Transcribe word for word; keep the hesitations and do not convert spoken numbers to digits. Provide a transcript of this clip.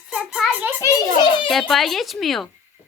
Sefa geçmiyor. Sehpaya geçmiyor.